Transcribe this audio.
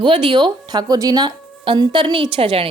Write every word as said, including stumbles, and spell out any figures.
ભગવદીઓ ઠાકોરજીના અંતરની ઈચ્છા જાણે.